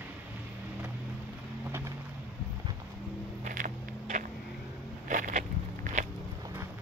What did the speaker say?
(no speech)